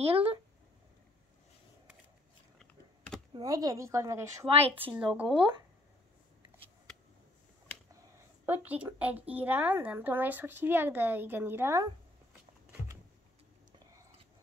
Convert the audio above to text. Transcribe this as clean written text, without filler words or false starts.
Negyedik az meg egy svájci logó. Ötödik egy Irán, nem tudom, ezt hogy hívják, de igen, Irán.